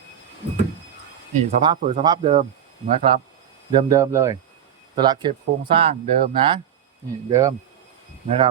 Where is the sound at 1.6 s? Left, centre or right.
Centre.